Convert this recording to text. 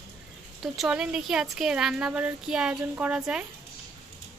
তো চলেন দেখি আজকে রান্না বাড়ার কী আয়োজন করা যায়।